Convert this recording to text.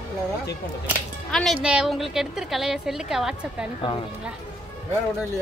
அண்ணா, இந்த உங்களுக்கு எடுத்திருக்கல என் செல்லுக்கு வாட்ஸ்அப்பில் அனுப்பிடுவீங்களா? வேற ஒன்றும் இல்லையா?